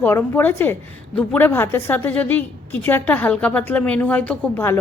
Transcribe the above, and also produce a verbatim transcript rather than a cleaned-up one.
গরম পড়েছে, দুপুরে ভাতের সাথে যদি কিছু একটা হালকা পাতলা মেনু হয় তো খুব ভালো।